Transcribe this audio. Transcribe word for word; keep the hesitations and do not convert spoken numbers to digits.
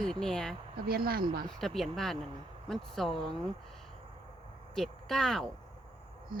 อแหน่ ทะเบียนบ้านบ่ ทะเบียนบ้านนั่นมันสองเจ็ดเก้า